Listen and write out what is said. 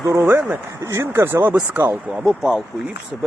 Здоровенне, жінка взяла би скалку або палку і б себе.